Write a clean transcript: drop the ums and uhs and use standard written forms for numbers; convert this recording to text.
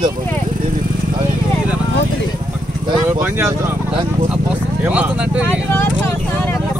పని చేస్తున్నాం.